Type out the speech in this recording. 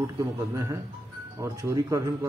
लूट के मुकदमे हैं और चोरी का भी मुकदमा।